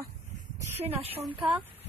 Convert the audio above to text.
Trzy nasionka.